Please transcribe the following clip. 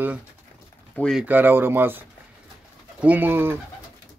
Puii care au rămas, cum.